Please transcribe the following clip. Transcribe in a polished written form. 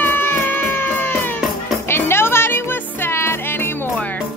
And nobody was sad anymore.